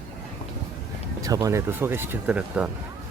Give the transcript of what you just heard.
저번에도 소개시켜드렸던.